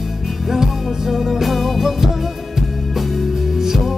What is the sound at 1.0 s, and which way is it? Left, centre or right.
Music, centre.